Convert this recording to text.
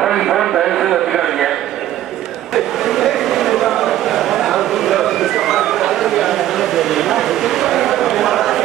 Phone தயவு செய்து வச்சுக்காதீங்க.